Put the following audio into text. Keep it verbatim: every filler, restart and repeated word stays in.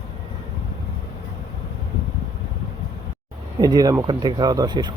এই দিলাম ওখান থেকে খাওয়া দাওয়া শেষ।